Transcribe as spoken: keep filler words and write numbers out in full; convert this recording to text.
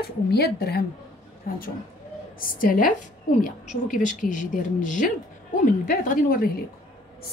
ومية درهم. هانتوما ستة آلاف ومية. شوفوا كيفاش كيجي داير من الجنب ومن البعد، غادي نوريه لكم.